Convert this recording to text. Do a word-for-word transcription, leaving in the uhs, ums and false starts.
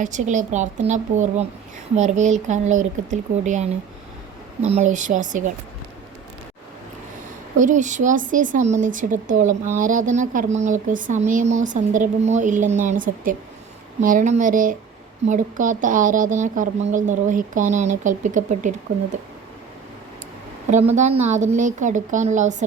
ആഴ്ചകളെ പ്രാർത്ഥനാപൂർവം വരവേൽക്കാനുള്ള ഒരുക്കത്തിൽ കൂടിയാണ് നമ്മൾ വിശ്വാസികൾ. ഒരു വിശ്വാസിയെ സംബന്ധിച്ചിടത്തോളം ആരാധനാ കർമങ്ങൾക്ക് സമയമോ സന്ദർഭമോ ഇല്ലെന്നതാണ് സത്യം. മരണം വരെ മടുക്കാത്ത ആരാധനാ കർമങ്ങൾ നിർവഹിക്കാനാണ് കൽപ്പിക്കപ്പെട്ടിരിക്കുന്നത്. റമദാൻ നാഥനിലേക്ക് അടുക്കാനുള്ള അവസരമാണ്.